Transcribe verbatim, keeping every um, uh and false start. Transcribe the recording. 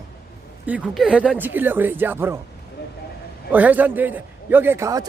이 국회 해산시키려고 그래, 이제 앞으로. 어, 해산돼야 돼. 여기 가짜.